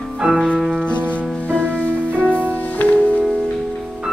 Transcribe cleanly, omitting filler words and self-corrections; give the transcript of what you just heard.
(no speech)